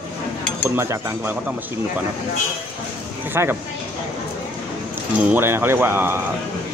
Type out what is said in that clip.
คนมาจากต่างจังหวัดก็ต้องมาชิมดูก่อนครับ คล้ายๆกับ หมูอะไรนะเขาเรียกว่า